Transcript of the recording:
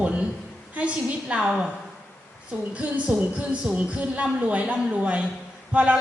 ลให้ชีวิตเรา สูงขึ้นสูงขึ้นสูงขึ้นร่ำรวยร่ำรวย พอเรา